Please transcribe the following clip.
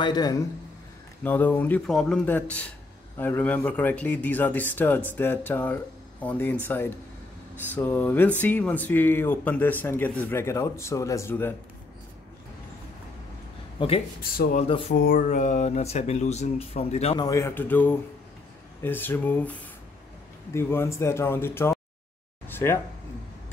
Right in. Now the only problem that I remember correctly, these are the studs that are on the inside. So we'll see once we open this and get this bracket out. So let's do that. Okay, so all the four nuts have been loosened from the down. Now all you have to do is remove the ones that are on the top. So yeah,